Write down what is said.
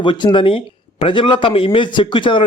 వచ్చిందని, ప్రజల్లో తమ ఇమేజ్ చెక్కు.